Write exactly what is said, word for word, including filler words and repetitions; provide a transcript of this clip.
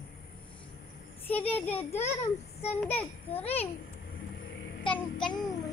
சிறிது தூரம் சென்ற துறன் தன் கண்.